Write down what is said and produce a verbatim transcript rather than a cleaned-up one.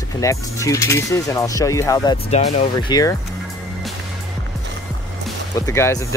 To connect two pieces, and I'll show you how that's done over here. What the guys have done.